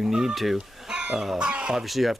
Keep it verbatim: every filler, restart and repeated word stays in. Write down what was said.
Need to. Uh, obviously you have